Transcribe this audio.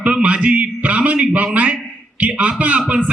माझी प्रामाणिक भावना आहे की आता आपण.